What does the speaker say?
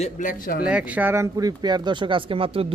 Black Saharanpuri pair দর্শক আজকে মাত্র।